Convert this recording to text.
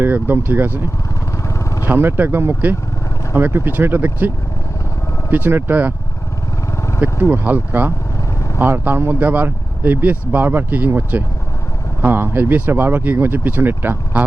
একদম ঠিক আছে, সামনেরটা একদম ওকে। আমি একটু পিছনেরটা দেখছি, পিছনেরটা একটু হালকা, আর তার মধ্যে আবার এবিএস বারবার কিকিং হচ্ছে। হ্যাঁ, এবিএসটা বারবার কিকিং হচ্ছে পিছনেরটা।